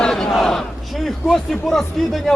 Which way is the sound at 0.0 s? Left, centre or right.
Centre.